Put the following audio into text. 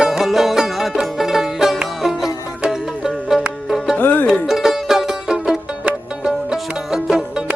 বলো না তুমি আমারে। এই। মন সাধন।